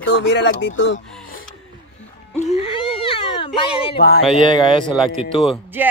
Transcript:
Mira la actitud. Vaya, me llega esa la actitud.